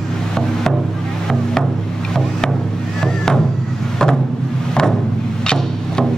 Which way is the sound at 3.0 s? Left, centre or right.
Centre.